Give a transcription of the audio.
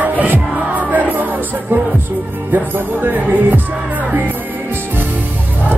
Ο χειρότερος εχθρός σου, γι' αυτό ποτέ μην ξαναπείς.